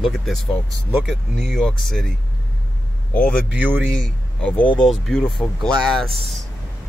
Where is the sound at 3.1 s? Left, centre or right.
Centre.